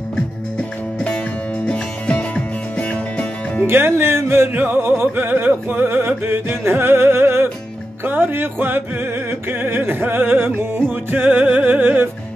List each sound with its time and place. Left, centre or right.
0.1 s music: centre
3.6 s speech: right
4.6 s music: right